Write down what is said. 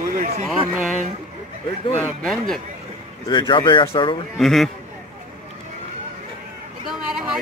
Oh man. What are you doing? Bend it. Did they drop it? I got to start over? Mm-hmm. It don't matter how.